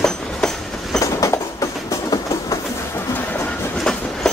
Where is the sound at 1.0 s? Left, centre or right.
Left.